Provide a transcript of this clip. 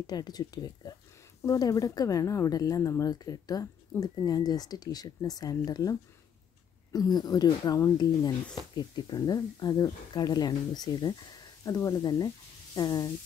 നീറ്റായിട്ട് ചുറ്റി വെക്കുക. അതുപോലെ എവിടെയൊക്കെ വേണോ അവിടെ എല്ലാം നമ്മൾ കെട്ടുക. ഇതിപ്പോൾ ഞാൻ ജസ്റ്റ് ടീഷർട്ടിന്റെ സെൻറ്ററിലും ഒരു റൗണ്ടിൽ ഞാൻ കെട്ടിയിട്ടുണ്ട്. അത് കടലയാണ് യൂസ് ചെയ്തത്. അതുപോലെ തന്നെ.